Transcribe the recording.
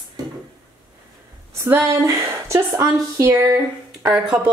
So then just on here are a couple